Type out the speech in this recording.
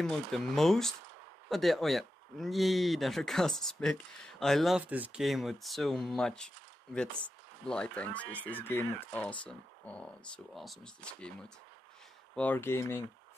Mode the most. But there, oh yeah, Dendrocaster Pick. I love this game mode so much with light tanks. Is this game mode awesome? Oh, so awesome is this game mode. Wargaming.